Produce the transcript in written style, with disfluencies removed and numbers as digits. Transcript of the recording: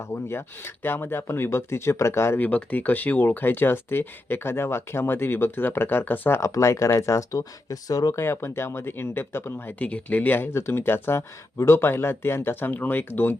पाहून घ्या. त्यामध्ये आपण विभक्तीचे प्रकार, विभक्ती कशी ओळखायची असते, एखाद्या वाक्यामध्ये विभक्तीचा प्रकार कसा अप्लाय करायचा असतो, हे सर्व काही आपण त्यामध्ये इनडेप्थ आपण माहिती घेतलेली आहे. जर तुम्ही त्याचा व्हिडिओ पाहिला ते आणि त्याचा मित्रांनो एक दोन